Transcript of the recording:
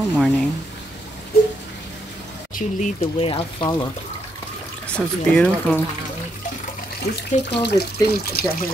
Morning. You lead the way, I'll follow. This is beautiful. Just take all the things that.